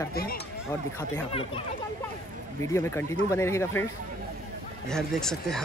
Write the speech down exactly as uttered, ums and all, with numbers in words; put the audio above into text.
करते हैं और दिखाते हैं आप लोग को। वीडियो में कंटिन्यू बने रहिएगा फ्रेंड्स। इधर देख सकते हैं।